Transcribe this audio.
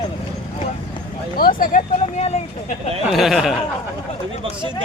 हो, सगळ्यात पहिलं मी आले इथे. तुम्ही बक्षीस.